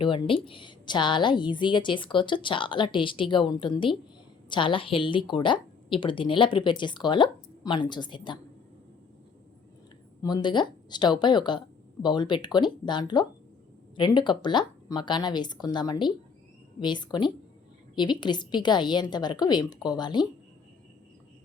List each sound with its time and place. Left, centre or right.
0.0 s a woman's voice: left
10.2 s a woman's voice: centre